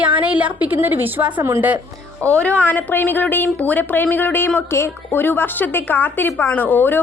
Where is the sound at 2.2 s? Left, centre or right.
Right.